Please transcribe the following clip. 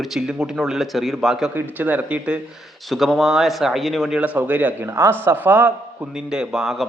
ഒരു ചില്ലുംകൂട്ടിനുള്ളിലുള്ള ചെറിയൊരു ബാക്കിയൊക്കെ ഇടിച്ച് നിരത്തിയിട്ട് സുഗമമായ സഅയിന് വേണ്ടിയുള്ള സൗകര്യമാക്കിയാണ്. ആ സഫ കുന്നിന്റെ ഭാഗം.